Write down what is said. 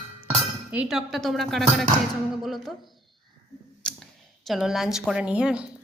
এই টকটা তোমরা কারা কারা খেয়েছো আমাকে বলো তো। চলো লাঞ্চ করে নি, হ্যাঁ।